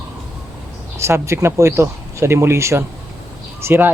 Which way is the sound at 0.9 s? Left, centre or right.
Right.